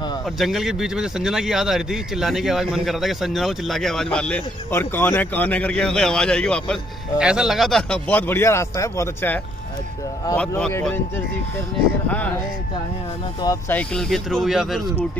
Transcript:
और जंगल के बीच में से संजना की याद आ रही थी, चिल्लाने की आवाज, मन कर रहा था कि संजना को चिल्ला के आवाज मार ले और कौन है कौन है करके कोई आवाज आएगी वापस, ऐसा लगा था। बहुत बढ़िया रास्ता है, बहुत अच्छा है। अच्छा, आप लोग एडवेंचर सीख करने अगर आए चाहे आना तो आप साइकिल के थ्रू या फिर स्कूटी।